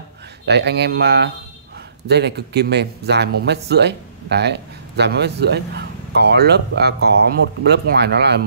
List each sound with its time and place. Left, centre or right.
0.5 s speech: right